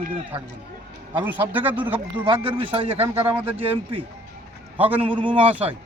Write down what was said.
দিনে থাকবে না। এবং সবথেকে দুর্ভাগ্যের বিষয়, এখানকার আমাদের যে এমপি খগেন মুর্মু মহাশয়।